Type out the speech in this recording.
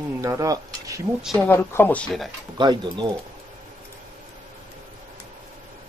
なら気持ち上がるかもしれない。ガイドの。